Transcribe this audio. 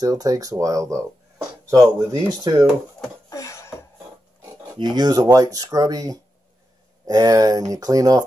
Still takes a while though. So with these two, you use a white scrubbie and you clean off